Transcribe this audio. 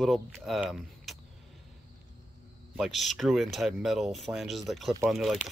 Little like screw-in type metal flanges that clip on there like the